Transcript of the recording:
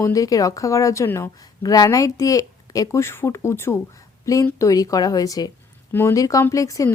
মন্দিরকে রক্ষা করার জন্য গ্রানাইট দিয়ে 21 ফুট উঁচু প্লিন্থ তৈরি করা হয়েছে। মন্দির কমপ্লেক্সে।